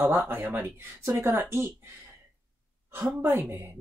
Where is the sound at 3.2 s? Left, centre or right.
Right.